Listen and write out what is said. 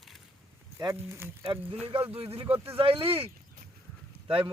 একদিনের কাজ দুই দিনই করতে চাইলি, তাই।